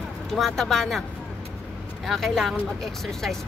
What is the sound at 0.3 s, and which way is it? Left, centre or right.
Speech, centre.